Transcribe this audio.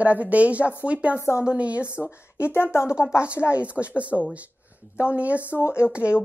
Gravidez, já fui pensando nisso e tentando compartilhar isso com as pessoas. Então, nisso, eu criei o